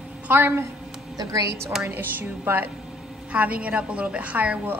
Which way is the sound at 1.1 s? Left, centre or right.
Right.